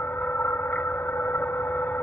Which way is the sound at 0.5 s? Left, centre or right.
Left.